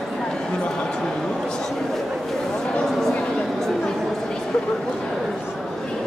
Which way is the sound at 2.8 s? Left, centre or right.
Centre.